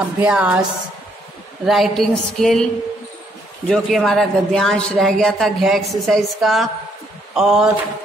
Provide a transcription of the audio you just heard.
अभ्यास writing skill, जो कि हमारा गद्यांश रह गया था घ एक्सरसाइज का, और।